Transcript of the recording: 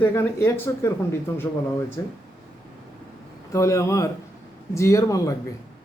এখানে এক্স অক্ষের খণ্ডিত অংশ বলা হয়েছে, তাহলে আমার জি এর মান লাগবে।